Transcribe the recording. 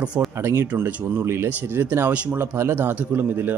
അടങ്ങിയിട്ടുണ്ട് ചുവന്നുള്ളിയിൽ. ശരീരത്തിന് ആവശ്യമുള്ള പല ധാതുക്കളും ഇതിൽ